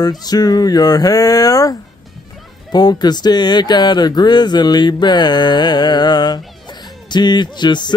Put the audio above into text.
To your hair, poke a stick at a grizzly bear. Teach yourself.